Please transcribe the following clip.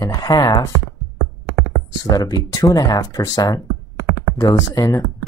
And half, so that'll be 2.5%, goes in